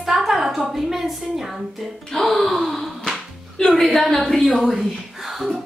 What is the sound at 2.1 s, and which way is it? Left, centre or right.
Speech, centre.